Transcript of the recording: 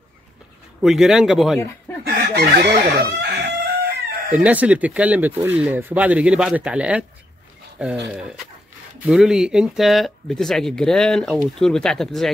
والجيران جابوها لنا. والجيران جابوها لنا. الناس اللي بتتكلم بتقول في بعض، بيجي لي بعض التعليقات بيقولوا لي انت بتزعج الجيران أو الطيور بتاعتك بتزعج.